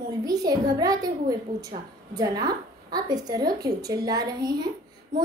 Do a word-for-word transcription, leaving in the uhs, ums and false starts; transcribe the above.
मौलवी से घबराते हुए पूछा, जनाब, आप इस तरह क्यों चिल्ला रहे हैं?